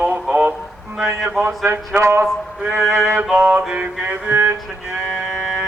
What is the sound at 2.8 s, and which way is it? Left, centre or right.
Music, right.